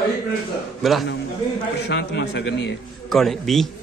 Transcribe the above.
बोला। प्रशांत महासागर नहीं है। कौन है? बी।